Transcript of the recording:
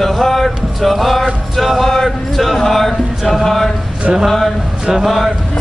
To heart, to heart, to heart, to heart, to heart, to heart, to heart.